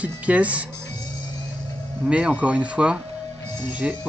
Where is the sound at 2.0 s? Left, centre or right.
Centre.